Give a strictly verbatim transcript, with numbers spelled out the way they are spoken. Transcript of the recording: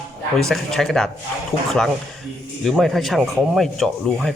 ผมจะใช้กระดาษทุกครั้ง หรือไม่ถ้าช่างเขาไม่เจาะรูให้